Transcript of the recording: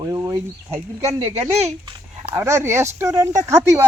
ওই সাইকেল কান নিয়ে গেলি আমরা রেস্টুরেন্টে খাতি।